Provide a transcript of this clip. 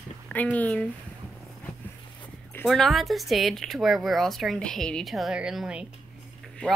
I mean, we're not at the stage to where we're all starting to hate each other and like we're